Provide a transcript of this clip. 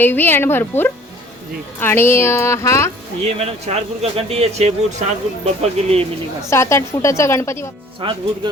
Heavy and भरपूर. जी. आणि हा? ये मैडम 4 फुट का कंटी है, 6 फुट, 7 फुट बप्पा के लिए मिलेगा. 7-8 फुटाचा गणपती. 7 फुट का.